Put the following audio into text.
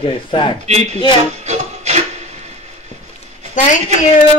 Sack. Yeah. Thank you.